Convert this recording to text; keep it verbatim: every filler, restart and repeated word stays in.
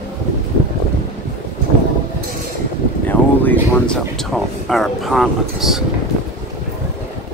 Now all these ones up top are apartments.